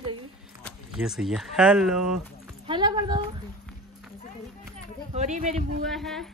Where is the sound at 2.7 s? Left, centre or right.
Centre.